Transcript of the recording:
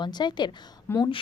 পঞ্চায়েতের।